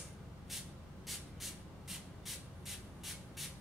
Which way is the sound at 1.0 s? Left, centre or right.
Centre.